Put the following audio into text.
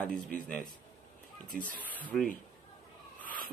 This business. It is free.